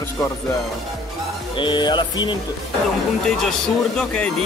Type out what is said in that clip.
Score 0. E alla fine un punteggio assurdo che è di